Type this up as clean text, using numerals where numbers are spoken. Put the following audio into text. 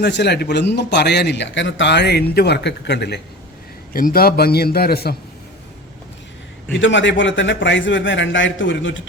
എന്ന് വെച്ചാൽ അടിപൊളി, ഒന്നും പറയാനില്ല. കാരണം താഴെ എൻഡ് വർക്കൊക്കെ കണ്ടില്ലേ, എന്താ ഭംഗി, എന്താ രസം. ഇതും അതേപോലെ തന്നെ പ്രൈസ് വരുന്നത് 2100.